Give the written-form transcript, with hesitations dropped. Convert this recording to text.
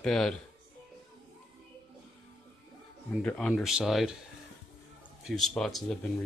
Bad underside. A few spots that have been